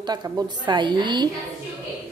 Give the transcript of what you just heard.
Acabou de sair.